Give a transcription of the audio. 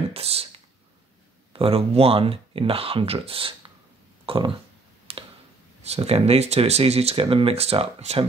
Tenths, but a 1 in the hundredths column. So again, these two, it's easy to get them mixed up. 10